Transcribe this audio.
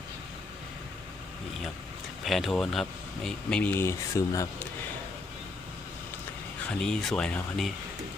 นี่ครับแพนโทนครับ ไม่มีซึมนะครับ คันนี้สวยนะครับคันนี้